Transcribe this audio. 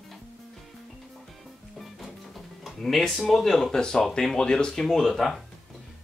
Nesse modelo, pessoal, tem modelos que mudam, tá?